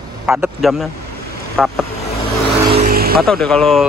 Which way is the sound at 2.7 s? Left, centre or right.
Right.